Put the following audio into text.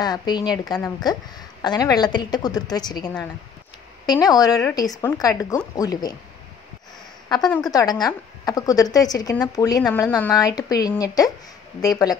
പിഴിഞ്ഞെടുക്കാം നമുക്ക്. അങ്ങനെ വെള്ളത്തിലിട്ട് കുതിർത്ത് വെച്ചിരിക്കുന്നതാണ്. പിന്നെ ഓരോരോ ടീസ്പൂൺ കടുകും ഉലുവയും. അപ്പോൾ നമുക്ക് തുടങ്ങാം. അപ്പോൾ കുതിർത്ത് വെച്ചിരിക്കുന്ന പുളി നമ്മൾ നന്നായിട്ട് പിഴിഞ്ഞിട്ട് ഇതേപോലെ.